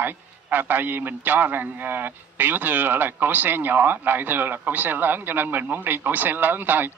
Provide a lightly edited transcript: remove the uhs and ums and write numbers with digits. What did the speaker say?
Tại vì mình cho rằng tiểu thừa là cỗ xe nhỏ, đại thừa là cỗ xe lớn, cho nên mình muốn đi cỗ xe lớn thôi.